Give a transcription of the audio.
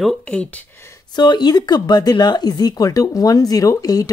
8. So இதுக்கு பதிலாக is equal to 108.